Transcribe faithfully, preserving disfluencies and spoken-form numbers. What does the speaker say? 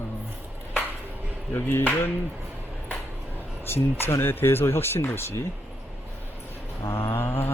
여기는 진천의 대소혁신도시. 아.